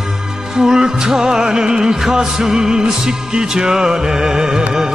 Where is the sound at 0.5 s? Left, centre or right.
Centre.